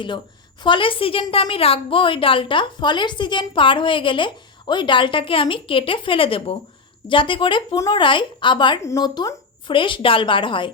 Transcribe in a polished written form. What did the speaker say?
ফলের সিজনটা আমি রাখবো ওই ডালটা, ফলের সিজন পার হয়ে গেলে ওই ডালটাকে আমি কেটে ফেলে দেব, যাতে করে পুনরায় আবার নতুন ফ্রেশ ডাল বার হয়।